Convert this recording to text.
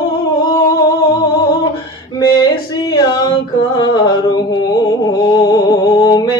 मैं सियाकार हूँ, मैं।